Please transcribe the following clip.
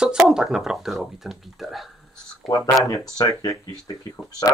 Co on tak naprawdę robi, ten Blitter? Składanie trzech jakichś takich obszarów.